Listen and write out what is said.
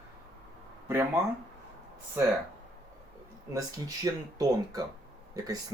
Пряма — це нескінченно тонка якась.